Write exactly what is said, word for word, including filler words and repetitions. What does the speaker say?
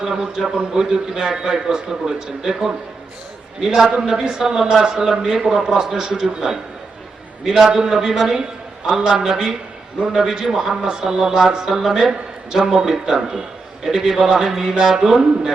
উদযাপন বৈধ কিনা এক ভাই প্রশ্ন করেছেন। দেখুন, মিলাদুন নবী সাল্লাল্লাহু আলাইহি সাল্লাম নিয়ে কোনো প্রশ্নের সুযোগ নাই। মিলাদুন নবী মানে আল্লাহ নবী নূর নবীজি মুহাম্মদ সাল্লাল্লাহু আলাইহি সাল্লামের জন্ম বৃত্তান্ত, এটাকে বলা হয় মিলাদুন।